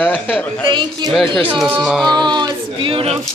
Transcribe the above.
Thank you. Merry Christmas, Mom. Oh, it's beautiful.